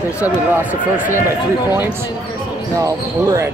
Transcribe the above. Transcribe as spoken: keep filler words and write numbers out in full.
They said we lost the first game by three points. No, we were at.